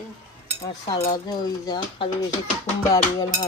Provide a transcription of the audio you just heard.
আর সালাদও অই যাক, খালি রইছে কুকুম্বার।